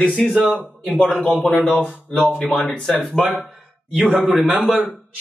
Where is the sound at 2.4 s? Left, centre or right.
Centre.